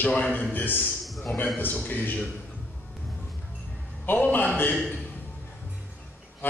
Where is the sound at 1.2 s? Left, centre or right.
Left.